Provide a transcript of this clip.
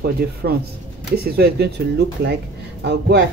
For the front, this is what it's going to look like. I'll go.